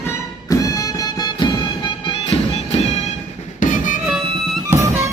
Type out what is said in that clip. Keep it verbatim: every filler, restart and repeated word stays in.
(no speech)